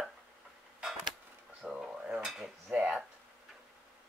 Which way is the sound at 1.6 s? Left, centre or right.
Centre.